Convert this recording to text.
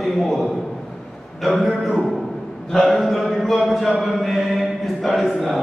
Mall. W2 દ્રાવ્યનું દળ કેટલું આપ્યું છે આપણને? 45 ગ્રામ.